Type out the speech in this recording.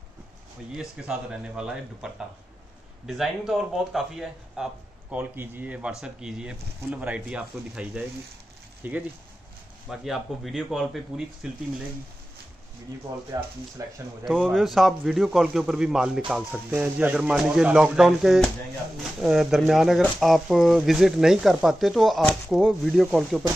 और ये इसके साथ रहने वाला है दुपट्टा। डिज़ाइनिंग तो और बहुत काफ़ी है, आप कॉल कीजिए, व्हाट्सएप कीजिए, फुल वैरायटी आपको दिखाई जाएगी। ठीक है जी। बाकी आपको वीडियो कॉल पे पूरी फैसिलिटी मिलेगी, वीडियो कॉल पे आपकी सिलेक्शन हो जाएगी माल तो व्यूअर्स की। आप वीडियो कॉल के ऊपर भी माल निकाल सकते हैं जी। अगर जी इस टाइप के और मान लीजिए काफ़ी डिज़ाइन इसमें लॉकडाउन के मिल जाएंगे आपको। ये देखिए। दरमियान अगर आप विज़िट नहीं कर पाते तो आपको वीडियो कॉल के ऊपर।